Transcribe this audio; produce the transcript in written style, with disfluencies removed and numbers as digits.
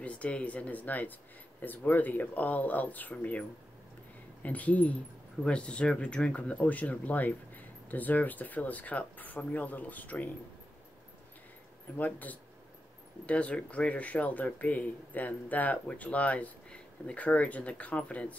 His days and his nights is worthy of all else from you. And he who has deserved a drink from the ocean of life deserves to fill his cup from your little stream. And what desert greater shall there be than that which lies in the courage and the confidence?